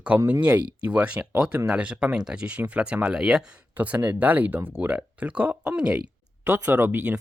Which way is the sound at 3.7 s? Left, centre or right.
Right.